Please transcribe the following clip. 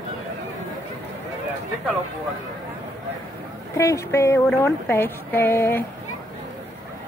13 euro în pește.